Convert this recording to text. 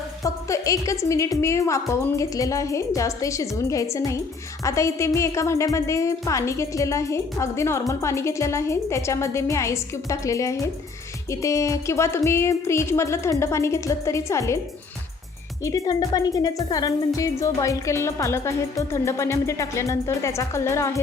फक्त एकच मिनिट मी वाफवून घेतलेलं आहे, जास्त शिजवून घ्यायचं नाही. आता इथे मी एका भांड्यामध्ये पाणी घेतलेलं आहे, अगदी नॉर्मल पाणी घेतलेलं आहे. त्याच्यामध्ये मी आईस क्यूब टाकलेले आहेत इथे, किंवा तुम्ही फ्रीजमधलं थंड पाणी घेतलं तरी चालेल. इथे थंड पाणी घेण्याचं कारण म्हणजे जो बॉईल केलेला पालक आहे तो थंड पाण्यामध्ये टाकल्यानंतर त्याचा कलर आहे.